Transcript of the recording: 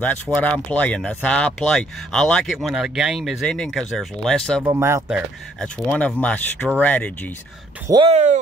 That's what I'm playing. That's how I play. I like it when a game is ending because there's less of them out there. That's one of my strategies. 12.